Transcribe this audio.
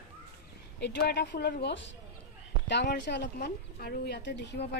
এইটো এটা ফুলৰ গছ, ডাঙৰ হৈছে অলপমান। আৰু ইয়াতে দেখিব।